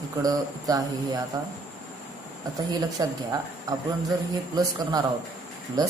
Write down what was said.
इकडं इथं आहे हे. आता हे लक्षात घ्या, आपण जर हे प्लस करणार आहोत, प्लस.